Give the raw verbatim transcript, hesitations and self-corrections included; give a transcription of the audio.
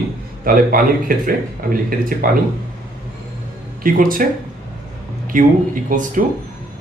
তাহলে পানির ক্ষেত্রে আমি লিখে দিচ্ছি, পানি কি করছে? Q equals to.